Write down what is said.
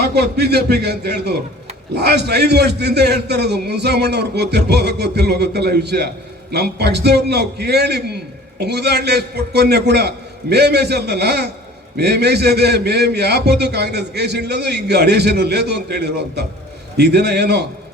ಹಾಕೋದು ಬಿಜೆಪಿಗೆ ಅಂತ ಹೇಳ್ದವ್ರು. ಲಾಸ್ಟ್ 5 ವರ್ಷದಿಂದ ಹೇಳ್ತಾ ಇರೋದು. ಮುನ್ಸಾಮಣ್ಣವ್ರಿಗೆ ಗೊತ್ತಿರ್ಬೋದು, ಗೊತ್ತಿಲ್ವೋ ಗೊತ್ತಿಲ್ಲ ಈ ವಿಷಯ. ನಮ್ಮ ಪಕ್ಷದವ್ರು ನಾವು ಕೇಳಿ ಮುಗಿದಾಡ್ಲೆ ಪಟ್ಕೊನ್ನೆ ಕೂಡ మేమేసేద్దనా, మేమేసేదే, మేము యాపొద్దు కాంగ్రెస్ కేసిండలేదు, ఇంక అడేషన్ లేదు ಅಂತ ಹೇಳಿರುವಂತ ಈ ದಿನ ಏನೋ.